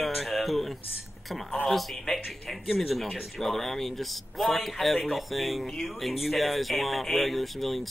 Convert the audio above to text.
Putin? Come on, just give me the numbers, brother. I mean, just fuck everything, and you guys want regular civilians.